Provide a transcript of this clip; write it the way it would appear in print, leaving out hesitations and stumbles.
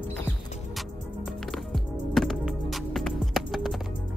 (no speech)